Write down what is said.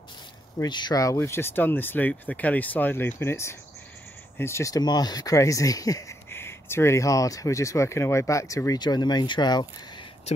Ridge Trail. We've just done this loop, the Kelly's Slide loop, and it's just a mile of crazy. It's really hard. We're just working our way back to rejoin the main trail. To